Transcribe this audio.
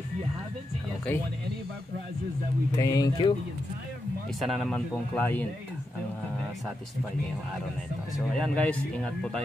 Okay. Thank you. Isa na naman pong client ang satisfied ngayong araw na ito. So ayan guys, ingat po tayo.